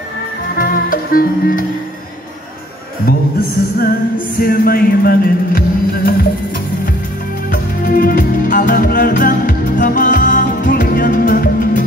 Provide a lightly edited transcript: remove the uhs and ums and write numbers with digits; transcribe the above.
Bo'ldi, sizni sevmayman endi. Alamlardan tamom to'lganman.